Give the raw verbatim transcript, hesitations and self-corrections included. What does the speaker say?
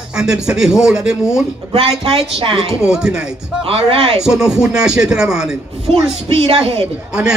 And them say the whole of the moon bright eyed shine. Will come out tonight. All right. So no food now share till the morning. Full speed ahead. And